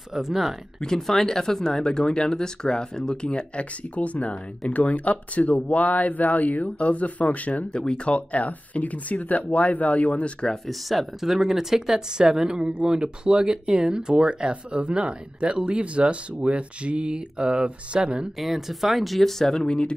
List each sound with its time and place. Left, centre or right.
0.1 s speech: centre
0.7 s speech: centre
3.3 s speech: left
7.7 s speech: left
10.5 s speech: centre; by 18.3 s right
18.4 s speech: centre